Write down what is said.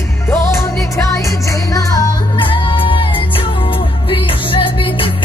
Tonika i džina, neću više biti.